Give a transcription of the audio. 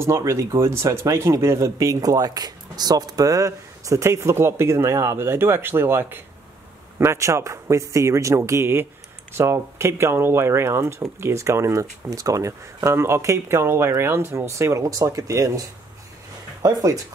Not really good, so it's making a bit of a big, like, soft burr. So the teeth look a lot bigger than they are, but they do actually, like, match up with the original gear. So I'll keep going all the way around. Oh, the gear's going in the... It's gone now. I'll keep going all the way around and we'll see what it looks like at the end. Hopefully it's